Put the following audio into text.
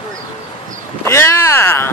Yeah!